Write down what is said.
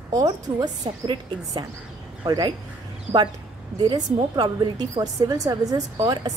or through a separate exam. Alright, but there is more probability for civil services or a